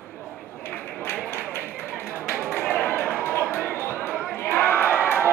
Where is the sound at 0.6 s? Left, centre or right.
Left.